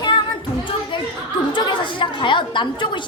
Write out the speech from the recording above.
태양은 동쪽에서 시작하여 남쪽을.